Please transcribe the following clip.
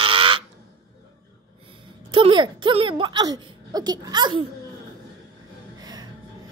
Come here, come here. Okay.